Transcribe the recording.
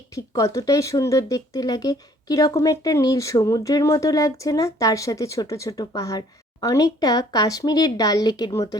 ঠিক কতটাই সুন্দর দেখতে লাগে, কীরকম একটা নীল সমুদ্রের মতো লাগছে না, তার সাথে ছোট ছোট পাহাড়, অনেকটা কাশ্মীরের ডাল লেকের মতো।